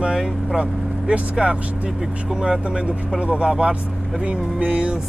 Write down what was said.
Pronto, estes carros típicos, como era também do preparador da Abarth, havia imenso.